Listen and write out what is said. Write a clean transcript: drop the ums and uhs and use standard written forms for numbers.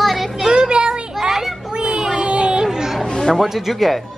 Blueberry ice cream. And what did you get?